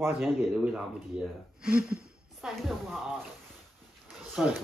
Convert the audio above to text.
花钱给的，为啥不贴？散热不好。散。